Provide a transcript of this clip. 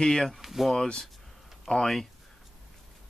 Here was I.